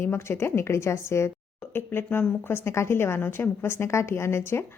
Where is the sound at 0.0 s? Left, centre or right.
Left.